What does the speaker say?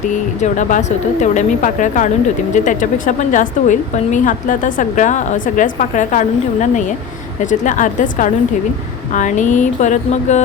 जेवढा बास होतो तेवढ्या मी पाकळ्या काढून ठेवते, म्हणजे त्याच्यापेक्षा पण जास्त होईल, पण मी ह्यातलं आता सगळ्याच पाकळ्या काढून ठेवणार नाही आहे, ह्याच्यातल्या अर्ध्याच काढून ठेवीन. आणि परत मग.